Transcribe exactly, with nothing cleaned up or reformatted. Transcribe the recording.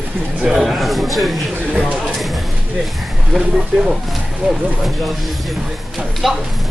You gonna be two? Well done, mate.